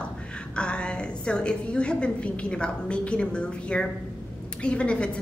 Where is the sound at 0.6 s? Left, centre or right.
Left.